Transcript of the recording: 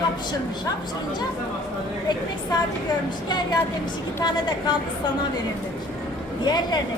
Hapşırmış. Hapşırınca ekmek sahibi görmüş. Gel ya demiş, iki tane de kaldı sana vereyim demiş. Diğerlerine.